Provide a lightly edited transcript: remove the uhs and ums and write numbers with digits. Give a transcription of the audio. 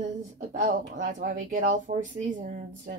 Is about. That's why we get all 4 seasons.